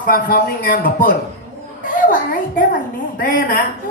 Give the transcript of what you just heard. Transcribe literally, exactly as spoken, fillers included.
ฟังคำนี่งานแบบเปิ้ล แต่ว่าไอ้แต่ว่าไอ้แม่ แต่นะ